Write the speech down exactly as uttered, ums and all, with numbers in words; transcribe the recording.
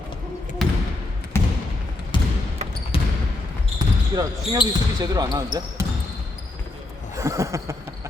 수기라, 충협이 수비 제대로 안 하는데?